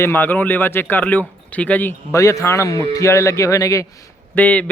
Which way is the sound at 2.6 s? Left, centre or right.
Left.